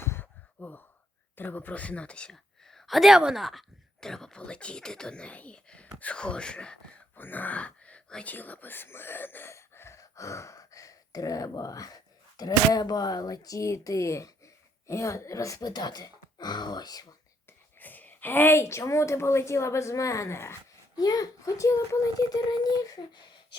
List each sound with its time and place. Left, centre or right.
0.0 s gasp: left
1.4 s speech: left
2.3 s speech: centre; by 17.2 s left
17.7 s a woman's voice: left
20.9 s speech: left